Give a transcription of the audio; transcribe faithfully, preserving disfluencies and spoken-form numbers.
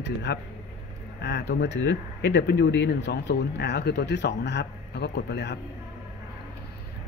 ถือครับ อ่า ตัวมือถือ เอส ดับเบิลยู ดี หนึ่งสองศูนย์ อ่า ก็คือตัวที่สองนะครับ แล้วก็กดไปเลยครับ